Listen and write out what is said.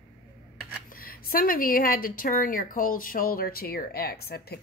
Some of you had to turn your cold shoulder to your ex. I picked